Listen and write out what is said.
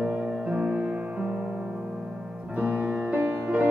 (no speech)